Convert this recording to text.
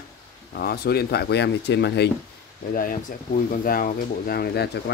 Đó, số điện thoại của em thì trên màn hình. Bây giờ em sẽ khui con dao, cái bộ dao này ra cho các bác.